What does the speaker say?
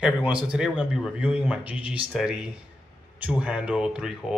Hey everyone, so today we're going to be reviewing my GGSTEADY 2-handle 3-hole